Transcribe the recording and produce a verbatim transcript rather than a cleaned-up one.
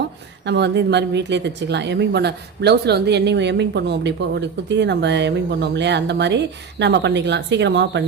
நம்ம வந்து இது மாதிரி வீட்டிலேயே தைச்சிக்கலாம். எம்மிங் பண்ண ப்ளவுஸில் வந்து எண்ணிங் எம்மிங் பண்ணுவோம். அப்படி இப்போ அப்படி குத்தி நம்ம எம்மிங் பண்ணுவோம் இல்லையா, அந்த மாதிரி நம்ம பண்ணிக்கலாம். சீக்கிரமாக பண்ணி.